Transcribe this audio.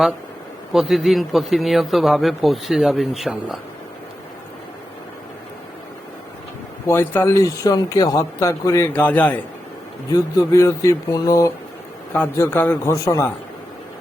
প্রতিদিন প্রতিনিয়তভাবে পৌঁছে যাবে ইনশাল্লাহ। 45 জনকে হত্যা করে গাজায় যুদ্ধবিরতির পূর্ণ কার্যকর ঘোষণা।